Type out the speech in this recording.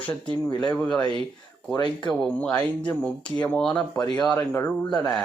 தோஷத்தின் விளைவுகளை குறைக்கவும் 5 முக்கியமான பரிகாரங்கள் உள்ளன.